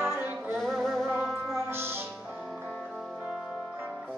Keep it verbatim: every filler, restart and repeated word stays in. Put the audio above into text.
A girl crush.